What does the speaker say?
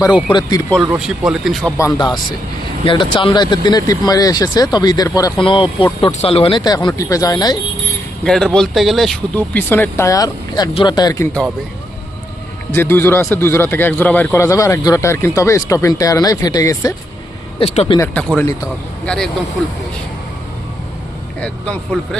এবার ওপরে তিরপল, রশি, পলিথিন সব বান্ধা আছে। গাড়িটা চান রাতের দিনে টিপ মারে এসেছে, তবে ঈদের পর এখনও পোর্ট টোট চালু হয়নি, তাই এখনও টিপে যায় নাই। গাড়িটার বলতে গেলে শুধু পিছনের টায়ার এক জোড়া টায়ার কিনতে হবে। যে দুই জোড়া আছে দুই জোড়া থেকে এক জোড়া বাইর করা যাবে, আর এক জোড়া টায়ার কিনতে হবে। স্টপিন টায়ার নাই, ফেটে গেছে, স্টপিন একটা করে নিতে হবে। গাড়ি একদম ফুল ফ্রেশ, একদম ফুল ফ্রেশ।